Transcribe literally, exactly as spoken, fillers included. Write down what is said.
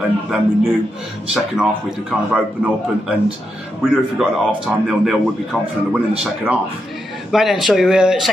And then we knew the second half we could kind of open up, and, and we knew if we got at half time nil nil, we'd be confident of winning the second half. Right then, so your uh,